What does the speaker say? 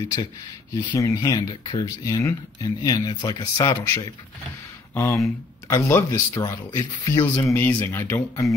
To your human hand, it curves in and in. It's like a saddle shape. I love this throttle. It feels amazing. I'm